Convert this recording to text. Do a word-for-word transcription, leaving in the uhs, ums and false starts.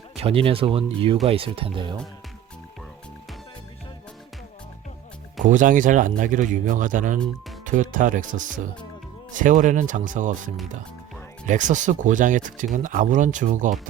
견인해서 온 이유가 있을 텐데요. 고장이 잘 안 나기로 유명하다는 토요타 렉서스. 세월에는 장사가 없습니다. 렉서스 고장의 특징은 아무런 증후가 없다.